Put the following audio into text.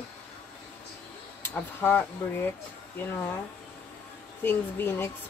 Of heartbreak, you know, things being exposed.